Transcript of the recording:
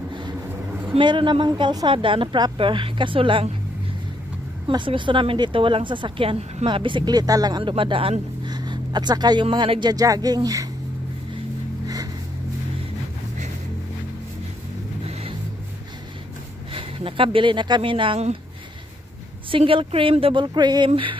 Meron namang kalsada na proper, kaso lang mas gusto namin dito walang sasakyan, mga bisikleta lang ang dumadaan at saka yung mga nagja-jogging. Nakabili na kami ng single cream, double cream.